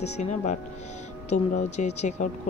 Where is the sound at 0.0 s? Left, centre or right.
Left.